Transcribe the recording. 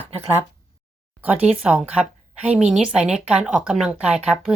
นะครับ ข้อที่ 2 ครับ ให้มีนิสัยในการออกกำลังกายครับเพื่อ